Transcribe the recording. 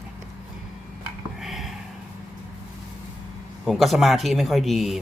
ผมก็สมาธิไม่ค่อยดี